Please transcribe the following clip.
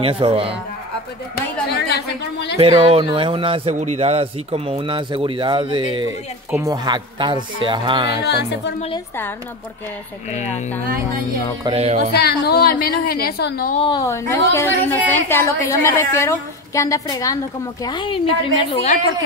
Eso va. Pero no es una seguridad así como una seguridad de como jactarse, ajá. Pero lo hace por molestar, no porque se crea tanto. No creo. O sea, no, al menos en eso no es que es inocente. A lo que yo me refiero, que anda fregando, como que, ay, mi primer lugar, porque